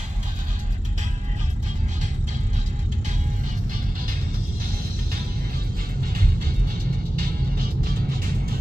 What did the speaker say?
(no speech)